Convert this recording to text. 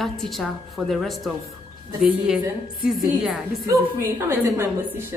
Teacher for the rest of the year. Season. Season, yeah. This season. Feel free, come and take my position.